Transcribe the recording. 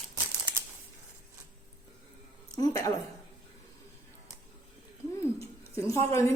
แต่อร่อย สินค้าตัวนี้